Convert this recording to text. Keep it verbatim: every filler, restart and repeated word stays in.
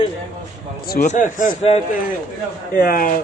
চুয়াত্তর।